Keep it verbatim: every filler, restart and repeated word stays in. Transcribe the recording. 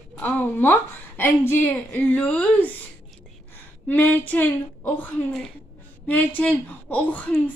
هما عندي اللوز ميتين وخمسين. ميتين وخمسين.